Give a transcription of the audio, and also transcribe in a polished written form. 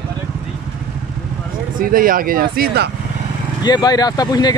सीधा ही आगे जाए, सीधा। ये भाई रास्ता पूछने के।